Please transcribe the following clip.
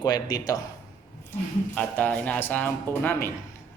Inquire dito. At inaasahan po namin.